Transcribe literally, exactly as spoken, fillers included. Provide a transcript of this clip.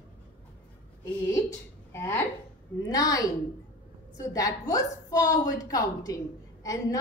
eight and nine. So that was forward counting. And now